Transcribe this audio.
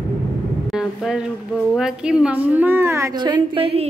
यहाँ पर बउआ की मम्मा छन परी।